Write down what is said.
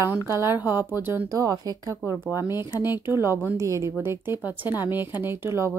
Brown colour হওয়া পর্যন্ত অপেক্ষা করব। আমি এখানে একটু লবণ দিয়ে দিব। দেখতেই পাচ্ছেন আমি এখানে একটু লবণ।